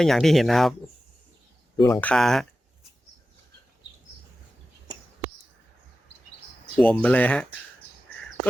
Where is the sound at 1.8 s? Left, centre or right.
Centre.